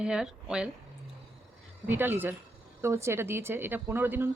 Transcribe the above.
Hair oil ভিটালিজার। তো হচ্ছে এটা দিয়েছে, এটা 15 দিন।